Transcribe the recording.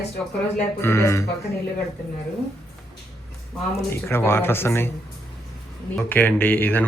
ఒక్కరోజు లేకపోతే పక్కన ఇల్లు కడుతున్నారు. మామూలు ఇక్కడ వాటర్ వస్తున్నాయి. ఓకే అండి, ఇదన్నమాట.